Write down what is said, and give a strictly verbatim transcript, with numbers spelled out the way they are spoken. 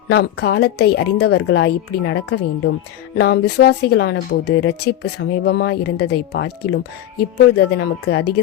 நாம் காலத்தை அறிந்தவர்களாய் இப்படி நடக்க வேண்டும். நாம் விசுவாசிகளான போது இரட்சிப்பு சமீபமாய் இருந்ததை பார்க்கிலும் இப்பொழுது அது நமக்கு அதிக.